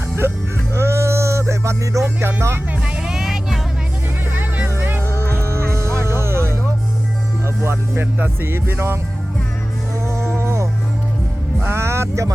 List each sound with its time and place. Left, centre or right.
0.7 s music: right
2.2 s music: right
2.8 s music: centre
4.8 s music: right
5.4 s music: right
7.4 s speech: right
10.1 s livestock: right
11.6 s speech: right